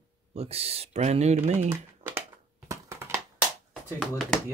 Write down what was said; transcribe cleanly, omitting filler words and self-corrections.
Looks brand new to me. Take a look at the